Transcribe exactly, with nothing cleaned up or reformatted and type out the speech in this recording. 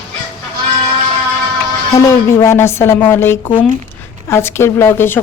Hello everyone, আসসালামু আলাইকুম। আজকের ব্লগে।